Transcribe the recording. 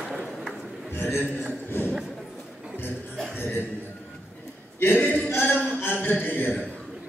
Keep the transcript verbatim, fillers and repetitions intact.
ተደነቁ፣ በጣም ተደነቁ። የቤቱ ቀለም አልተቀየረም።